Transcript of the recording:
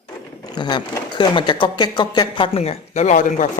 นะครับ เครื่องมันจะก๊อกแก๊กก๊อกแก๊กพักหนึ่งอะแล้วรอจนกว่าไฟ